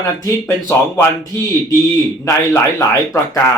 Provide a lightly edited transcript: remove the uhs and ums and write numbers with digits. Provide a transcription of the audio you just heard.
อาทิตย์เป็น2วันที่ดีในหลายๆประกา